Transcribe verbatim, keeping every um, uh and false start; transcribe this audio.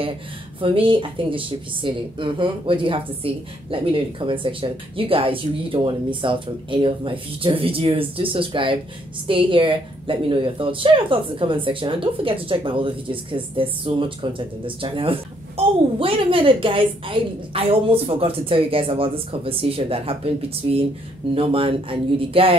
For me, I think this ship is sailing. Mm-hmm. What do you have to say? Let me know in the comment section. You guys, you really don't want to miss out from any of my future videos. Just subscribe, stay here, let me know your thoughts, share your thoughts in the comment section, and don't forget to check my other videos because there's so much content in this channel. Oh, wait a minute, guys. I, I almost forgot to tell you guys about this conversation that happened between Norman and Yudi. Guys,